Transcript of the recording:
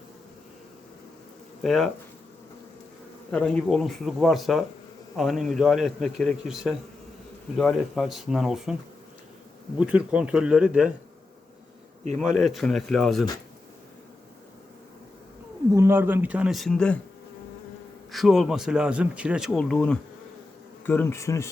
Veya herhangi bir olumsuzluk varsa ani müdahale etmek gerekirse müdahale etme açısından olsun. Bu tür kontrolleri de ihmal etmemek lazım. Bunlardan bir tanesinde şu olması lazım. Kireç olduğunu görüntüsünü.